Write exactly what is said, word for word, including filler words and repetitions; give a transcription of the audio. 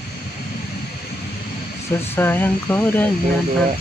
Sesayang kau dengan hati.